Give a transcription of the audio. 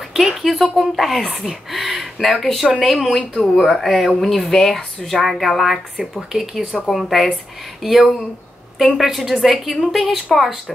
Por que que isso acontece? Né? Eu questionei muito o universo já, a galáxia, por que que isso acontece? E eu tenho pra te dizer que não tem resposta.